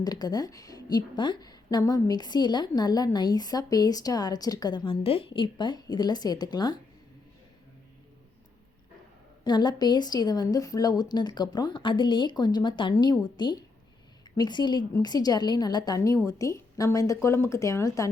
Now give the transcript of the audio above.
வந்திருக்கதை இப்போ நம்ம மிக்சியில் நல்லா நைஸாக பேஸ்ட்டாக அரைச்சிருக்கதை வந்து இப்போ இதில் சேர்த்துக்கலாம். நல்லா பேஸ்ட் இதை வந்து ஃபுல்லாக ஊற்றினதுக்கப்புறம் அதுலேயே கொஞ்சமாக தண்ணி ஊற்றி மிக்சி ஜார்லேயும் நல்லா தண்ணி ஊற்றி நம்ம இந்த குழம்புக்கு தேவையான.